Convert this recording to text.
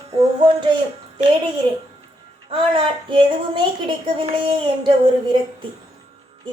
ஒவ்வொன்றையும் தேடுகிறேன். ஆனால் எதுவுமே கிடைக்கவில்லையே என்ற ஒரு விரக்தி.